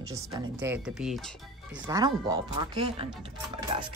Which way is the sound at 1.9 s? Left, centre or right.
Centre.